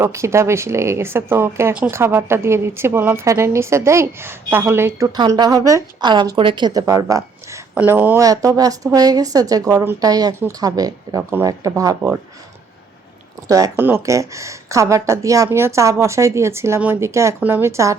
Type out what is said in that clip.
খিদা বেশি লেগে গেছে, তো ওকে এখন খাবারটা দিয়ে দিচ্ছি। বললাম ফ্যানের নিচে দেই, তাহলে একটু ঠান্ডা হবে, আরাম করে খেতে পারবা। মানে ও এত ব্যস্ত হয়ে গেছে যে গরমটাই এখন খাবে, এরকম একটা ভাব ওর। তো এখন ওকে খাবারটা দিয়ে আমিও চা বসাই দিয়েছিলাম ওইদিকে, এখন আমি চা।